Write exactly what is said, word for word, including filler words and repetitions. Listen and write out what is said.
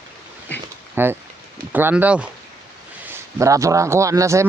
Ay, kuan daw. Barato ra ang kuha nila sa.